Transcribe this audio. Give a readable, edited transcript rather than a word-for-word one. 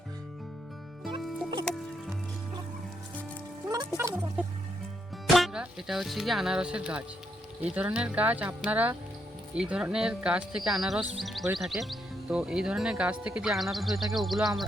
বন্ধুরা, এটা হচ্ছে কি আনারসের গাছ। এই ধরনের গাছ আপনারা এই ধরনের গাছ থেকে আনারস হয়ে থাকে। তো এই ধরনের গাছ থেকে যে আনারস হয়ে থাকে ওগুলো।